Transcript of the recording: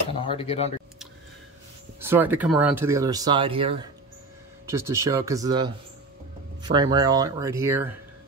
Kind of hard to get under. So I had to come around to the other side here just to show, because the frame rail right here.